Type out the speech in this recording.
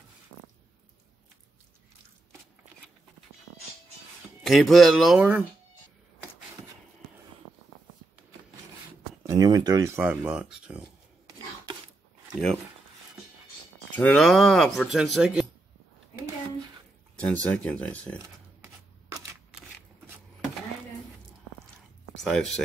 Can you put that lower? And you owe me $35 too. No. Yep. Turn it off for 10 seconds. Are you done? 10 seconds, I said. Are you done? 5 seconds.